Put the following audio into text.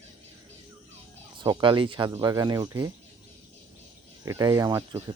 সকালেই ছাদ বাগানে উঠে এটাই আমার চোখে।